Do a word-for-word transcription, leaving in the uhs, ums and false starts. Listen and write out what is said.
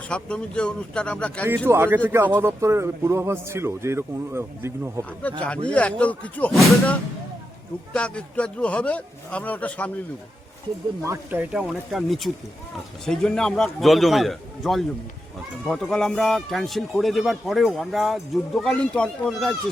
সপ্তমীর যে অনুষ্ঠান আমরা ক্যান্সেল কিন্তু আগে থেকে আবহাওয়া দপ্তরের পূর্বাভাস ছিল যে এরকম আহ, বিঘ্ন হবে। আমরা জানি এত কিছু হবে না, টুকটাক একটু আধটু হবে, আমরা ওটা সামলে নেব। যে মাঠটা এটা অনেকটা নিচুতে, সেই জন্য আমরা জল জমে যায়। জল জমে। গতকাল আমরা ক্যান্সেল করে দেওয়ার পরেও আমরা যুদ্ধকালীন তৎপরতায়।